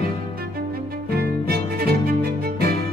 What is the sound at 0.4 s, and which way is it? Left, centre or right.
Music, right.